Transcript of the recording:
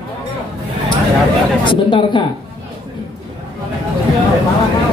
Sebentar, Kak.